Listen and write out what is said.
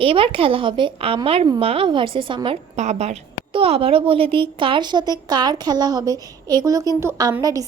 এবার খেলা হবে আমার মা ভার্সেস আমার বাবার। তো আবারও বলে দিই, কার সাথে কার খেলা হবে এগুলো কিন্তু আমরা।